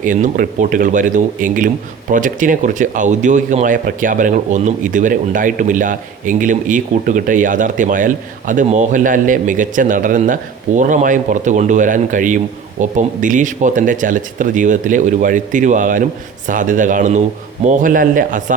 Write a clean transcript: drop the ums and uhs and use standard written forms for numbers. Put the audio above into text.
എന്നും റിപ്പോർട്ടുകൾ വരുന്നു. എങ്കിലും പ്രൊജക്റ്റിനെക്കുറിച്ച് ഔദ്യോഗികമായ പ്രഖ്യാപനങ്ങൾ ഒന്നും ഇതുവരെ ഉണ്ടായിട്ടുമില്ല. എങ്കിലും ഈ കൂട്ടുകെട്ട് യാഥാർത്ഥ്യമായാൽ അത് മോഹൻലാലിനെ മികച്ച നടനെന്ന പൂർണ്ണമായും പുറത്തു കൊണ്ടുവരാൻ കഴിയും. ഒപ്പം ദിലീഷ് പോത്തന്റെ ചലച്ചിത്ര ജീവിതത്തിലെ ഒരു വഴിത്തിരിവാകാനും സാധ്യത കാണുന്നു. മോഹൻലാലിന്റെ.